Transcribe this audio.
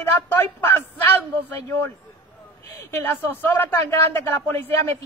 Estoy pasando, señor. Y la zozobra tan grande que la policía me tiene.